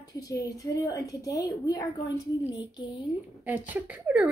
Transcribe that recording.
To today's video, and today we are going to be making a charcuterie.